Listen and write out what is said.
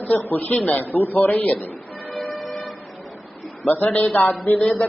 से खुशी महसूस हो रही है नहीं। मसलन एक आदमी ने।